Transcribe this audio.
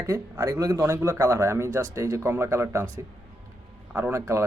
আর এগুলো কিন্তু অনেকগুলো কালার হয়। আমি জাস্ট এই যে কমলা কালারটা আনছি, আর অনেক কালার।